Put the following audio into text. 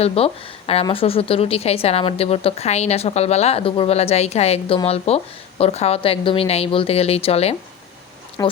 ফেলবো। আর আমার শ্বশুর তো রুটি খাইছে, আর আমার দেবর তো খাই না সকালবেলা, দুপুরবেলা যাই খায় একদম অল্প, ওর খাওয়া তো একদমই নাই বলতে গেলেই চলে। ও।